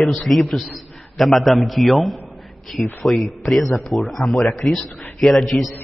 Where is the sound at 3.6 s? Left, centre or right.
Left.